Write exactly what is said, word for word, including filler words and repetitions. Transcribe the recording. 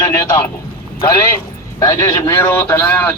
చేద్దాం. కానీ దయచేసి మీరు తెలంగాణ.